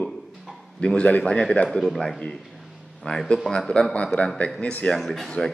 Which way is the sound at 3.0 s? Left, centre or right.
Left.